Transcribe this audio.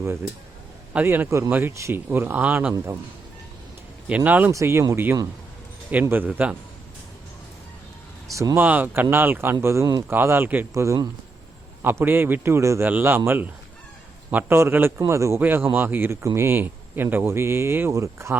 அது எனக்கு ஒரு மகிழ்ச்சி, ஒரு ஆனந்தம். என்னாலும் செய்ய முடியும் என்பதுதான். சும்மா கண்ணால் காண்பதும் காதால் கேட்பதும் அப்படியே விட்டுவிடுவது அல்லாமல் மற்றவர்களுக்கும் அது உபயோகமாக இருக்குமே என்ற ஒரே ஒரு.